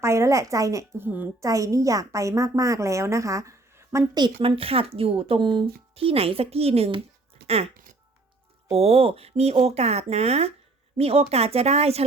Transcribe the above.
ไปแล้วแหละใจเนี่ยใจนี่อยากไปมากๆแล้วนะคะ มันติดมันขัดอยู่ตรงที่ไหนสักที่หนึ่งอ่ะ โอ้มีโอกาสนะ มีโอกาสจะได้